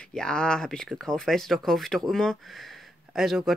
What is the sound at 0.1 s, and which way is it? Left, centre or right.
Speech, centre.